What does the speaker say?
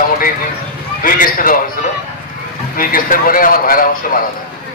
মোটামুটি দুই কিস্তি দেওয়া হয়েছিল। দুই কিস্তির পরে আমার ভাইরা অবশ্য মারা যায়।